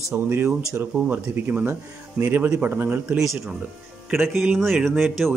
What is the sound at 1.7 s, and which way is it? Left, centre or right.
Speech, right.